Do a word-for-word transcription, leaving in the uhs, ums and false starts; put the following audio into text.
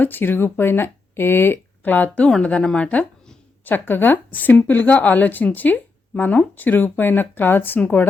చిరిగిపోయిన ఏ క్లాత్ ఉండదన్నమాట. చక్కగా సింపుల్గా ఆలోచించి మనం చిరిగిపోయిన క్లాత్స్ని కూడా.